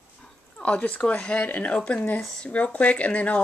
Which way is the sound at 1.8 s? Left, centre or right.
Centre.